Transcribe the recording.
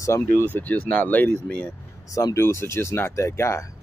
Some dudes are just not ladies' men. Some dudes are just not that guy.